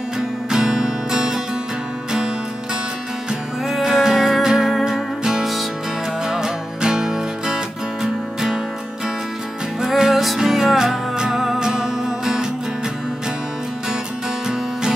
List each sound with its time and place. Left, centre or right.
0.5 s music: centre
3.6 s music: centre
9.8 s music: centre
14.5 s music: centre